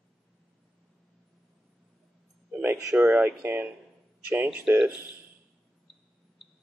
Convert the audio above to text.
Make sure I can change this.